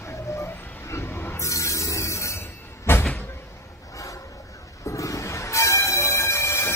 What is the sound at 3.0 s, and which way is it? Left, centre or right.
Vehicle, left.